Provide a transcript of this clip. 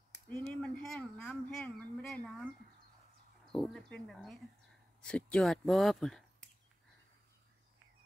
ปีนี้มันแห้ง น้ำแห้ง มันไม่ได้น้ำ มันเลยเป็นแบบนี้ สุดยอดบ่พุ่น